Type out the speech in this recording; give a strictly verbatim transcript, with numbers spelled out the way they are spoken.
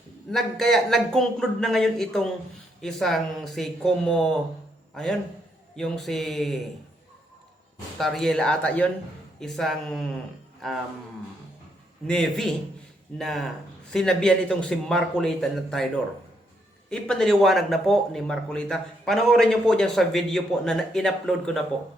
Nag, kaya nag-conclude na ngayon itong isang si Como, ayun, yung si Tarriela ata yon, isang um, Navy na sinabihan itong si Marcoleta na traidor. Ipaniliwanag na po ni Marcoleta. Panoorin niyo po dyan sa video po na in-upload ko na po.